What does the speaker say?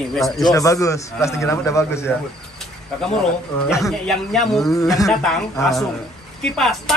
Sudah bagus. Plastik rambut udah bagus ya. Kakak Moro, yang nyamuk yang datang langsung kipas.